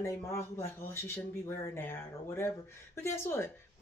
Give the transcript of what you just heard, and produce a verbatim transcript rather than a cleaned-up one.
Their mom who like, oh, she shouldn't be wearing that or whatever. But guess what?